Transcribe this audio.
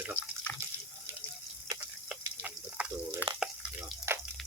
ครับ เบิดโตเลยพี่น้อง